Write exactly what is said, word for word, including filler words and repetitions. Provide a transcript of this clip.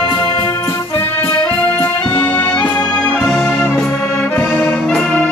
(no speech)